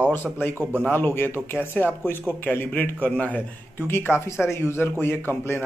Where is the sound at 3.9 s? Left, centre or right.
Left.